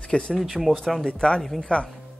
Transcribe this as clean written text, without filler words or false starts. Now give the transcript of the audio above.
Esquecendo de te mostrar um detalhe, vem cá.